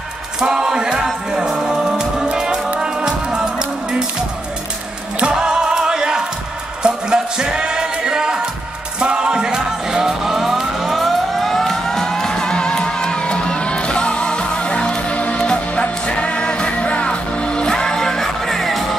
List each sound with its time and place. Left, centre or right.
0.4 s music: centre
5.2 s music: right; by 11.5 s centre
11.5 s music: centre